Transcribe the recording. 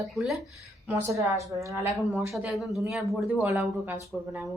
খুললে মশাটা আসবে না, নাহলে এখন মশাতে একদম দুনিয়ার ভরে দেবো, অল আউটও কাজ করবে না। এমন।